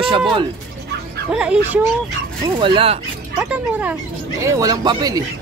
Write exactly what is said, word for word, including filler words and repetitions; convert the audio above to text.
Negotiable. Wala issue. Oh, wala. Ba't ang mura? Eh, walang papel eh.